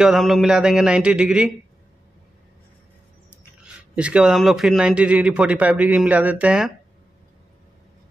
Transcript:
बाद हम लोग मिला देंगे 90 डिग्री। इसके बाद हम लोग फिर 90 डिग्री 45 डिग्री मिला देते हैं।